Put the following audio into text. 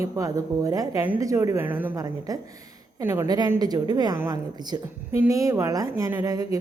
ഇപ്പോൾ അതുപോലെ 2 ജോഡി വേണമെന്നും പറഞ്ഞിട്ട് എന്നെക്കൊണ്ട് 2 ജോഡി വാങ്ങിപ്പിച്ചു. പിന്നെ ഈ വള ഞാനൊരാൾക്ക്.